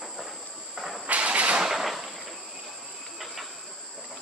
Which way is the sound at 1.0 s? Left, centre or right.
Right.